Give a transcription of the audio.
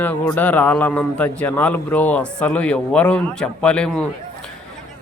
కూడా రాలనంత జనాలు బ్రో. అస్సలు ఎవ్వరు చెప్పలేము.